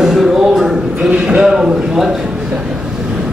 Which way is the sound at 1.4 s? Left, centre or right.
Centre.